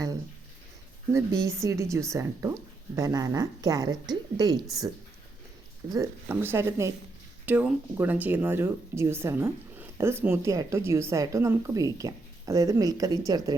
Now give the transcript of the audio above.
ഇന്ന് BCD ജ്യൂസാണ് കേട്ടോ. Banana, carrot, dates. ഇത് നമ്മുടെ ശരീരത്തിന് ഏറ്റവും ഗുണം ചെയ്യുന്ന ഒരു ജ്യൂസാണ്. അത് സ്മൂത്തി ആയിട്ടോ ജ്യൂസായിട്ടോ നമുക്ക് ഉപയോഗിക്കാം. അതായത് മിൽക്ക് അധികം ചേർത്ത്.